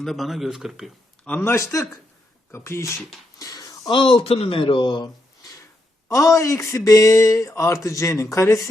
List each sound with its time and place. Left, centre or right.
0.0 s speech: centre
1.2 s a man's voice: centre
1.5 s speech: left
3.3 s a sound: left
3.8 s speech: left
6.1 s speech: left